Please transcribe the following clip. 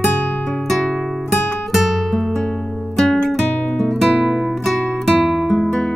(no speech)